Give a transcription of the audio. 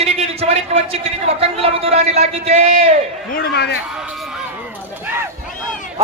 తిరిగి చివరికి వచ్చి తిరిగి ఒక అంగుళము దూరాన్ని లాగితే మూడు మాదే.